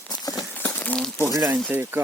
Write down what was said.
Вон, погляньте, яка.